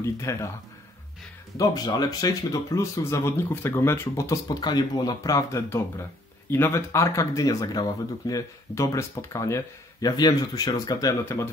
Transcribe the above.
Lidera. Dobrze, ale przejdźmy do plusów zawodników tego meczu, bo to spotkanie było naprawdę dobre. I nawet Arka Gdynia zagrała według mnie dobre spotkanie. Ja wiem, że tu się rozgadałem na temat